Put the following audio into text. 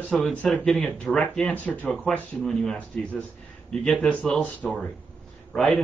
So instead of getting a direct answer to a question when you ask Jesus, you get this little story, right?